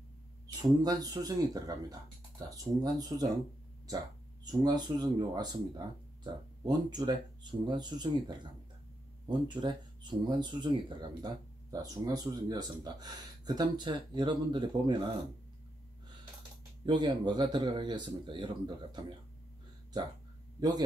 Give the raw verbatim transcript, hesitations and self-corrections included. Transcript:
순간 수정이 들어갑니다. 자, 순간 수정. 자, 순간 수정 요 왔습니다. 자, 원줄에 순간 수정이 들어갑니다. 원줄에 순간 수정이 들어갑니다. 자, 순간 수정이었습니다. 그 다음 채 여러분들이 보면은 여기에 뭐가 들어가겠습니까? 여러분들 같으면. 자, 여기.